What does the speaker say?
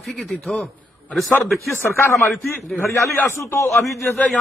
ही की थी तो। अरे सर देखिए, सरकार हमारी थी, घड़ियाली आंसू तो अभी जैसे।